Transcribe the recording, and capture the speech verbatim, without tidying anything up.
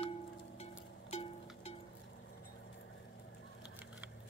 (no speech)